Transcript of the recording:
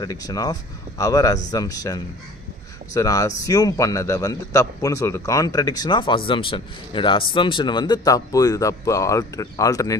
Contradiction of our assumption. So நான் assume பண்ணதை வந்து தப்புன்னு சொல்கிறேன். Contradiction of assumption. என்னோடய அசம்ஷன் வந்து தப்பு, இது தப்பு, ஆல்டர்னேட்.